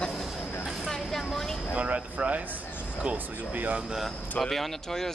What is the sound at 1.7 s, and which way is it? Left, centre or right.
Speech, right.